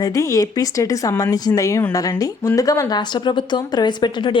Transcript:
అనేది ఏపీ స్టేట్కి సంబంధించింది అయి ఉండాలండి. ముందుగా మన రాష్ట్ర ప్రభుత్వం ప్రవేశపెట్టినటువంటి